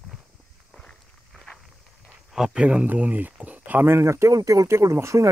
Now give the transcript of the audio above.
앞에는 논이 있고 밤에는 그냥 깨굴깨굴 깨굴 막 소리.